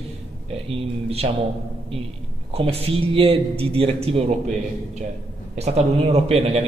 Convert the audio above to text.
diciamo, come figlie di direttive europee, cioè è stata l'Unione Europea negli anni